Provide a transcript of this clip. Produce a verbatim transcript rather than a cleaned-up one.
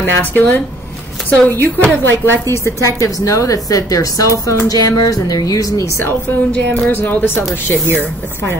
Masculine. So you could have like let these detectives know that, that they're cell phone jammers and they're using these cell phone jammers and all this other shit here. Let's find out.